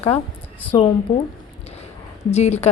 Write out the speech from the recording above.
సోంపు, జీలకర్ర.